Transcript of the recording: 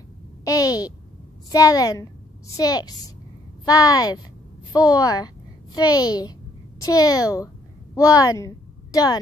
8, 7, 6, 5, 4, 3, 2, 1. Done.